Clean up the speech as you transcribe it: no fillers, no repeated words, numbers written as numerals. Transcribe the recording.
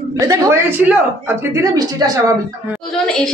হয়েছিল আজকের দিনে বৃষ্টিটা স্বাভাবিক। দুজন।